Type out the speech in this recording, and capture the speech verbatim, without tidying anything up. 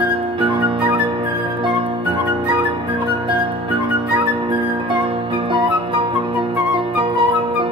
(no speech)